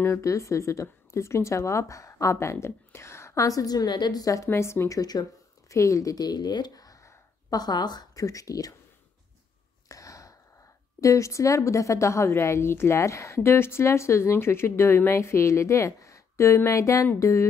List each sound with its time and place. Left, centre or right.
0.0 s a woman's voice: left
3.4 s a woman's voice: left
4.5 s a woman's voice: left
4.8 s a woman's voice: left
5.7 s a woman's voice: left
6.7 s a sound: left
7.5 s a woman's voice: left
9.8 s a sound: left
11.0 s a woman's voice: left